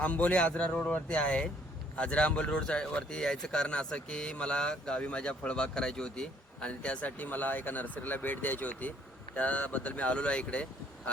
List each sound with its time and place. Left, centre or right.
0.0 s speech: centre